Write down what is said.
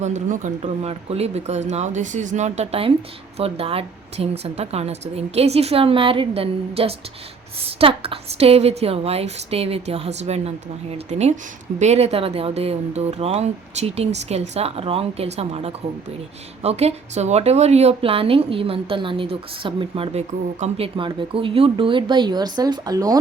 ಬಂದ್ರೂ ಕಂಟ್ರೋಲ್ ಮಾಡ್ಕೊಳ್ಳಿ, because ನಾವು this is not the time for that things ಅಂತ ಕಾಣಿಸ್ತದೆ. In case if you are married, then just stay with your wife, stay with your husband ಅಂತ ನಾನು ಹೇಳ್ತೀನಿ. ಬೇರೆ ಥರದ್ದು ಯಾವುದೇ ಒಂದು ರಾಂಗ್ ಚೀಟಿಂಗ್ಸ್ ಕೆಲಸ, ರಾಂಗ್ ಕೆಲಸ ಮಾಡೋಕ್ಕೆ ಹೋಗಬೇಡಿ. Okay, so whatever you are planning, ಈ ಮಂತಲ್ಲಿ ನಾನು ಇದು ಸಬ್ಮಿಟ್ ಮಾಡಬೇಕು, ಕಂಪ್ಲೀಟ್ ಮಾಡಬೇಕು, you do it by yourself alone.